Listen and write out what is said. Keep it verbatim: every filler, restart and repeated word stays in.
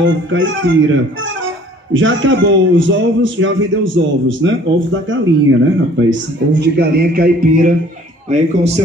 Ovo caipira. Já acabou os ovos, já vendeu os ovos, né? Ovo da galinha, né, rapaz? Ovo de galinha caipira. Aí com o seu.